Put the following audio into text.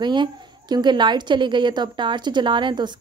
गई हैं क्योंकि लाइट चली गई है, तो अब टार्च जला रहे हैं तो।